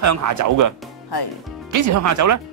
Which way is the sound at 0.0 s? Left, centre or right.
Right.